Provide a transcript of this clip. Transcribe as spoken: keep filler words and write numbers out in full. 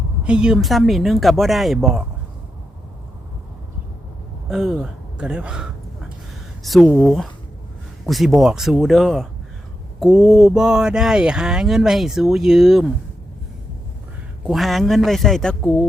ให้ยืมซ้ำนี่นึงก็บ่ได้บ่ เออ ก็เลยว่า สู กูสิบอกสูเด้อ กูบ่ได้หาเงินไว้ให้สูยืม กูหาเงินไว้ใช้แต่กู